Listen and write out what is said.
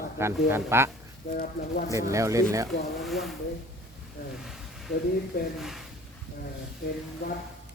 ท่านปะ ได้รับรางวัล เล่นแล้วเล่นแล้ว กว่ารางวัลเลย ตัวนี้เป็นวัด